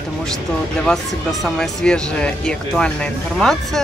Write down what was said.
Потому что для вас всегда самая свежая и актуальная информация.